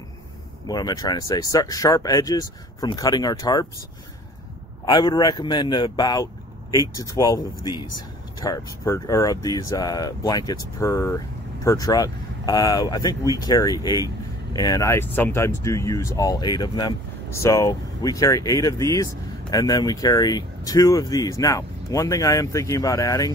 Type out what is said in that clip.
What am I trying to say? Sharp edges from cutting our tarps. I would recommend about 8 to 12 of these tarps per, or of these blankets per truck. I think we carry 8, and I sometimes do use all 8 of them. So we carry 8 of these, and then we carry 2 of these. Now, one thing I am thinking about adding